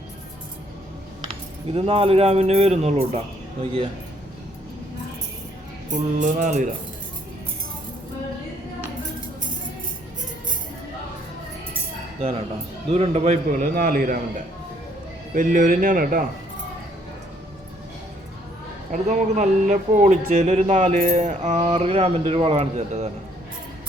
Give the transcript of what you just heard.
ഇത് 4 ഗ്രാമിന് വരുന്നുള്ളൂ കേട്ടോ. നോക്കിയാ, ഫുള്ള് 4 ഗ്രാം. ഇതാണ് കേട്ടോ. ദൂരണ്ട് പൈപ്പുകൾ 4 ഗ്രാമിന്റെ വലിയവർ തന്നെയാണ് കേട്ടോ. അടുത്ത നമുക്ക് നല്ല പോളിച്ചയിലൊരു 4-6 ഗ്രാമിന്റെ ഒരു വള കാണിച്ചു തരാം. തന്നെ.